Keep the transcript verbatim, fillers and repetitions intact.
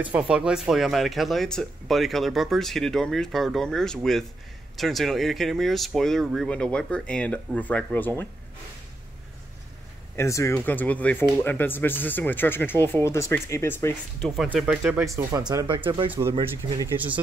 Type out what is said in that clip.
Front fog lights, fully automatic headlights, body color bumpers, heated door mirrors, power door mirrors with turn signal indicator mirrors, spoiler, rear window wiper, and roof rack rails only. And this vehicle comes with a full and suspension system with traction control, four-wheel disc brakes, A B S brakes, dual front and back airbags, dual front side and back airbags with emergency communication system.